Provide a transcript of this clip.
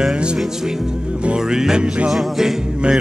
Sweet, sweet memories you gave. Made.